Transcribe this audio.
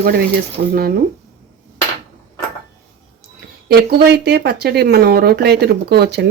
కూడా వేసేసుకుంటున్నాను. ఎక్కువైతే పచ్చడి మనం రోట్లో అయితే రుబ్బుకోవచ్చండి.